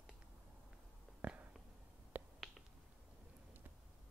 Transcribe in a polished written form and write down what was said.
And.